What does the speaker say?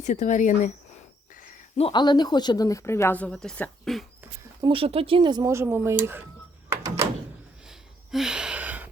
Ці тварини. Ну, але не хочу до них прив'язуватися. Тому що тоді не зможемо ми їх.